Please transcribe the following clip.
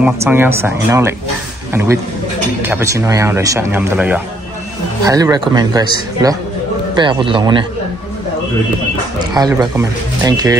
མ་གཙང་ཡང་ས, you know, like, and with cappuccino ཡང་རེད་ཤག་མཉམ་དུ་ལ་ཡ། Highly recommend, guys. ལ། དཔེ་ཡག་པོ་འདུག་ད་དངོས་གནས། Highly recommend. Thank you.